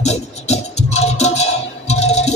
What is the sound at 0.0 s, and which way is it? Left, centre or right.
Music, left.